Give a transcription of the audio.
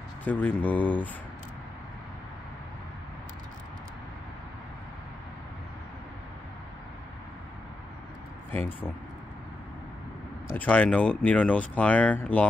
To remove. Painful. I try a needle nose plier, long.